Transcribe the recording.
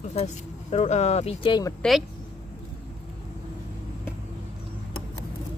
ម្សៅប៊ីចេងបន្តិច។